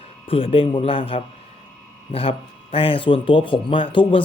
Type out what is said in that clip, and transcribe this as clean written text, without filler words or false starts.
เผื่อเด้งบนล่างครับ นะครับ แต่ส่วนตัวผมอะทุกวัน